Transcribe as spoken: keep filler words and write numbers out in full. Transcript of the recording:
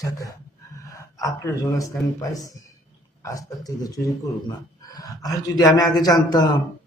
টাকা আপনার জন্য আজকে আমি পাইছি, আজকাল থেকে চুরি করব না। আর যদি আমি আগে জানতাম।